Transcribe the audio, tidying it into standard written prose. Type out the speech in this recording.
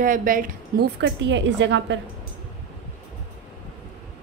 है belt move करती है इस जगह पर।